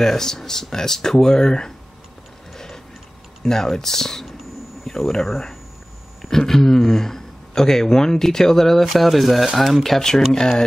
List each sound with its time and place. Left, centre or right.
0.0 s a man's voice: centre
2.5 s mechanisms: centre
3.4 s a man's voice: centre